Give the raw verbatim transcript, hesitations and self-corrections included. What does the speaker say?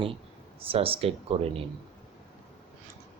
Subscribe করে নিন।